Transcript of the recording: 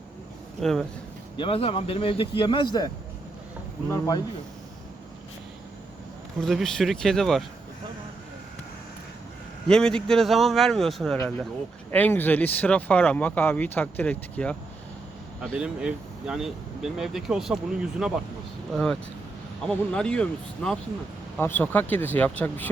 Evet. Yemezler ama benim evdeki yemez de. Bunlar bayılıyor. Burada bir sürü kedi var. Yemedikleri zaman vermiyorsun herhalde. Yok. En güzel israf haram. Bak abiyi takdir ettik ya. Ya benim evdeki olsa bunun yüzüne bakmaz. Evet. Ama bunlar yiyor. Ne yapsınlar? Abi sokak kedisi, yapacak bir şey.